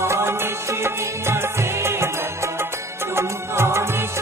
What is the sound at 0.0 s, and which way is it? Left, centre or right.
Music, right.